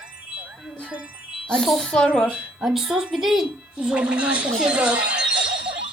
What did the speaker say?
Acı, Soslar var. Acı sos bir de zorunlu arkadaşlar. Cheddar.